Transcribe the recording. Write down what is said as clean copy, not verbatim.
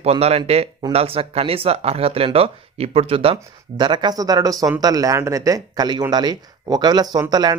పొందాలంటే ఉండాల్సిన కనీస అర్హతలేంటో ఇప్పుడు చూద్దాం. దరఖాస్తుదారుడు సొంత ల్యాండ్ అయితే కలిగి ఉండాలి. ఒకవేళ సొంత ల్యాండ్